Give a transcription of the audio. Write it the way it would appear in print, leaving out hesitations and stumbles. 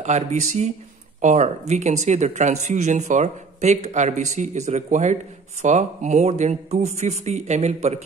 RBC, or we can say the transfusion for packed RBC, is required for more than 250 ml per